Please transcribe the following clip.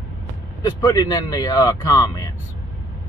Just put it in the comments.